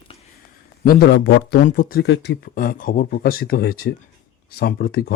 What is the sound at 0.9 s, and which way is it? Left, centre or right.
Speech, left.